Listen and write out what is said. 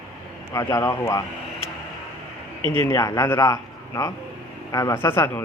ဟိုကြတော့ဟိုဟာအင်ဂျင်နီယာလမ်းတံတားနော်။အဲမှာဆက်ဆက်ထွန်း။